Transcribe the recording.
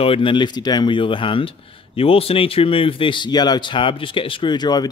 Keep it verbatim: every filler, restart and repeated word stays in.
And then lift it down with your other hand. You also need to remove this yellow tab. Just get a screwdriver.